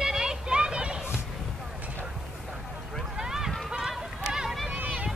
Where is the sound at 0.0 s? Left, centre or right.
Centre.